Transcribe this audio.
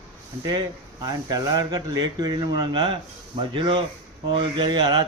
అంటే ఆయన తెల్లారిగట్ట లేచి వెళ్ళిన మూలంగా మధ్యలో జరిగే అలా.